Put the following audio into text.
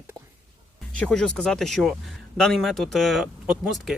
Ще хочу сказати, що даний метод отмостки.